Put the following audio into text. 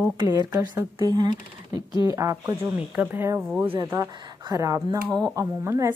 Clear कर सकते हैं कि आपका जो मेकअप है वो ज़्यादा ख़राब ना हो। अमूमन।